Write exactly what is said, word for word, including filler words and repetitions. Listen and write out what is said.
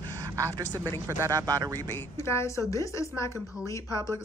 After submitting for that, I bought a rebate. You guys, so this is my complete Publix.